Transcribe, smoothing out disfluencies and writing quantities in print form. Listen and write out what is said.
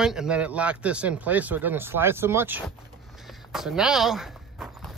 And then it locked this in place so it doesn't slide so much. So now